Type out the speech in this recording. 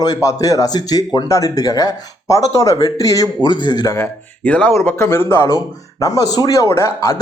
போய் பார்த்து ரசித்து கொண்டாடிட்டு இருக்காங்க. படத்தோட வெற்றியையும் உறுதி செஞ்சுட்டாங்க. இதெல்லாம் ஒரு பக்கம் இருந்தாலும் நம்ம சூர்யாவோட